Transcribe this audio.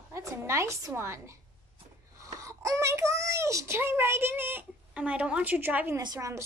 That's a nice one. Oh my gosh, can I ride in it? I don't want you driving this around the